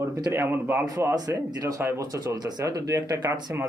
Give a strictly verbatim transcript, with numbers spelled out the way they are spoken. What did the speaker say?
ওর ভিতরে এমন বাল্বও আছে যেটা ছয় বছর চলতেছে, হয়তো দু একটা কাটছে।